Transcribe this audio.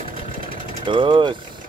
Terus.